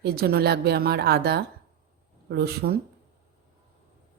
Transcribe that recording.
এর জন্য লাগবে আমার আদা, রসুন।